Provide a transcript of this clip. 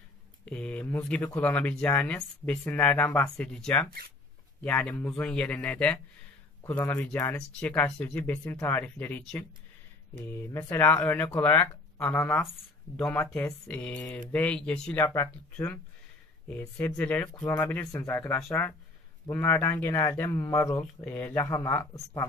Muz gibi kullanabileceğiniz besinlerden bahsedeceğim. Yani muzun yerine de kullanabileceğiniz çiçek açtırıcı besin tarifleri için. Mesela örnek olarak ananas, domates ve yeşil yapraklı tüm sebzeleri kullanabilirsiniz arkadaşlar. Bunlardan genelde marul, lahana, ıspanak.